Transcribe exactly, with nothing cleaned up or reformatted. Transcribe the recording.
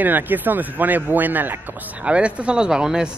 Miren, aquí es donde se pone buena la cosa. A ver, estos son los vagones.